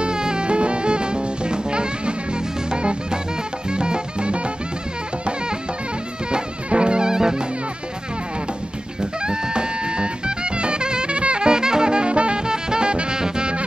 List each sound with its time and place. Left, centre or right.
0.0 s music: right
6.3 s music: right
9.2 s music: right
12.4 s saxophone: right
13.2 s music: right